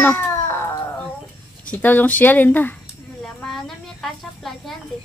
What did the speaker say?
Chỉ tao trong xía lên ta. Là mà nó mới cá sắp lại thế.